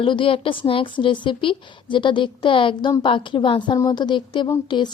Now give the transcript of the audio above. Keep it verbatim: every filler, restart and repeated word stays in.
আলু দিয়ে একটা স্ন্যাক্স রেসিপি, যেটা দেখতে একদম পাখির বাসার মতো দেখতে এবং টেস্ট।